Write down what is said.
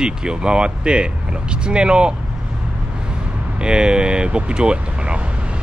地域を回って、狐の、牧場やったかな。